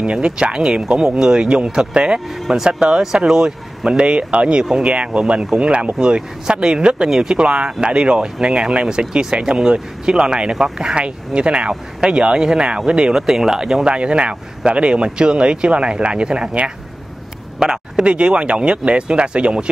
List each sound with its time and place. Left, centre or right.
0.0 s speech: right